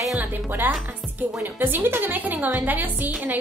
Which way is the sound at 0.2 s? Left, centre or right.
Right.